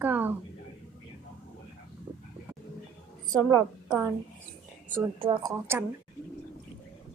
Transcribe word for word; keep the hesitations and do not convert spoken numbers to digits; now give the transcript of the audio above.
เก้า สำหรับการ ส่วนตัวของฉัน